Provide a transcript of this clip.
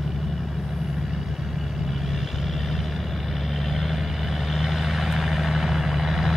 (no speech)